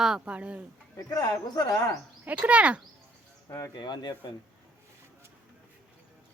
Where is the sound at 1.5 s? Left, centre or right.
Left.